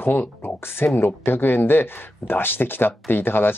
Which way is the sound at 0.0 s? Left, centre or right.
Left.